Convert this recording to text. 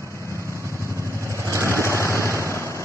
(no speech)